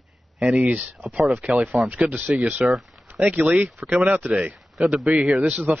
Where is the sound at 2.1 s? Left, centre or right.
Centre.